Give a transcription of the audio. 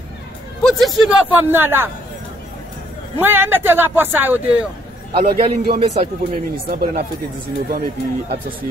Pou 18 novanm nan la, mwen mete rapò sa yo deyò. Alò, Guerline gen yon mesaj pou Premye Minis lan pandan n ap fete 18 novanm epi absans li.